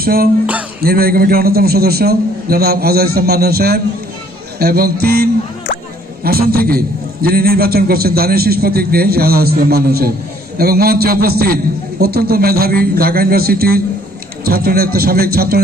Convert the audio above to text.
নির্বাহী কমিটির অন্যতম সদস্য জনাব আজহার ইসলাম মান্নান সাহেব এবং 3 আসন থেকে যিনি নির্বাচন করছেন ধানের শীষ প্রতীক নিয়ে সে আজহার ইসলাম মান্নান সাহেব এবং মঞ্চে উপস্থিত অত্যন্ত মেধাবী ঢাকা ইউনিভার্সিটির ছাত্রনেতা, সাবেক ছাত্র।